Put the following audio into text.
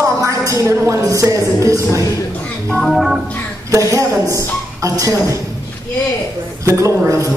Psalm 19:1 says it this way. The heavens are telling the glory of the